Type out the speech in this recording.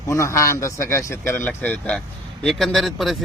म्हणून हा अंदाज सगळ्या शेतकऱ्यांना लक्षात येतो. एकंदरीत परिस्थिती.